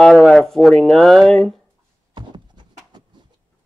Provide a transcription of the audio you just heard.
Auto out of 49.